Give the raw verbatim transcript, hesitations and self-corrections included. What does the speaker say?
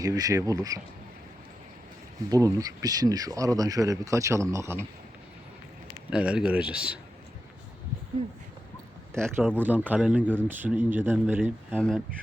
Bir şey bulur. Bulunur. Biz şimdi şu aradan şöyle bir kaçalım bakalım. Neler göreceğiz. Tekrar buradan kalenin görüntüsünü inceden vereyim. Hemen.